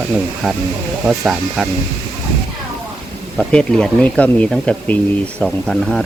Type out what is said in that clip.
1,000 แล้วก็ 3,000 ประเภทเหรียญนี่ก็มีตั้งแต่ปี